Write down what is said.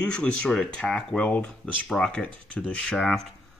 Usually sort of tack weld the sprocket to the shaft.